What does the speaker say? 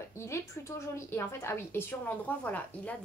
Il est plutôt joli. Et en fait, ah oui, et sur l'endroit, voilà, il a